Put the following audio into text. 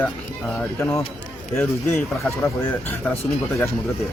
আর এখানে রোজ দিন তারা কাজ করার পরে তারা সুইমিং করতে যায় সমুদ্রতে।